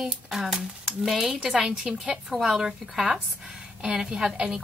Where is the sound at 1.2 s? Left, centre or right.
Centre.